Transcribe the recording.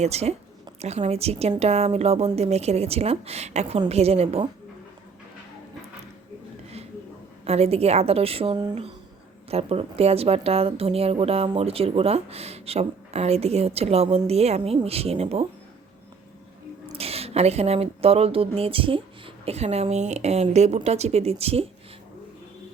গেছে। এখন আমি চিকেনটা আমি লবণ দিয়ে মেখে রেখেছিলাম, এখন ভেজে নেব। আর এদিকে আদা রসুন, তারপর পেঁয়াজ বাটা, ধনিয়ার গুঁড়া, মরিচের গুঁড়া সব, আর এদিকে হচ্ছে লবণ দিয়ে আমি মিশিয়ে নেব। আর এখানে আমি তরল দুধ নিয়েছি, এখানে আমি লেবুটা চিপে দিচ্ছি।